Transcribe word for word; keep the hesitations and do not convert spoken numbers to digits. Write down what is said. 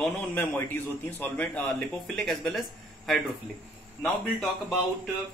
दोनों उनमें मोइटीज होती हैं, solvent lipophilic as well as hydrophilic. Now we'll talk about.